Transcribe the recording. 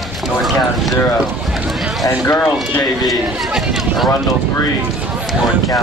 North County 0. And girls JV, Arundel 3, North County.